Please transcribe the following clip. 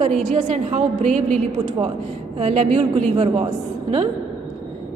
Courageous and how brave Lilliput was, Lemuel Gulliver was, है ना?